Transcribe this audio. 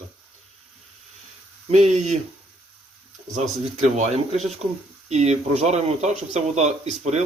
Ми її зараз відкриваємо кришечку і прожарюємо так, щоб ця вода іспарила.